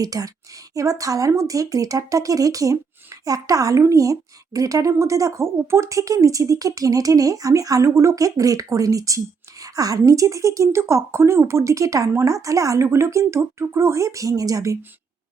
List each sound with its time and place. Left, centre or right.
0.0 s speech: right